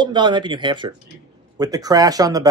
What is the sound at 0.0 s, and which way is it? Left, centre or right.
Speech, centre.